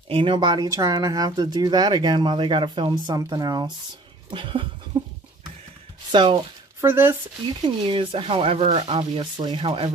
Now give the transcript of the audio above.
Ain't nobody trying to have to do that again while they got to film something else. So for this, you can use however, obviously, however